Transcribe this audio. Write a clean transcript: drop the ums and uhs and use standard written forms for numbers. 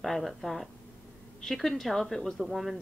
Violet thought. She couldn't tell if it was the woman's